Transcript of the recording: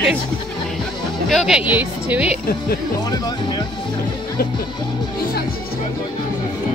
You'll get used to it.